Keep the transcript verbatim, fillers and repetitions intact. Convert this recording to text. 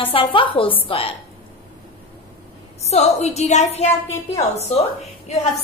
Alpha whole square. So we derive here K P also. You have.